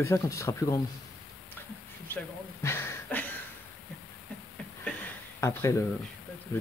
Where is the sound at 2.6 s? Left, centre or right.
Centre.